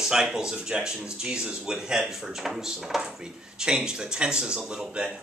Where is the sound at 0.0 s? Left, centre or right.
Centre.